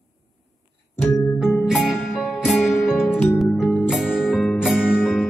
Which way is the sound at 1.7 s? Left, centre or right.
Centre.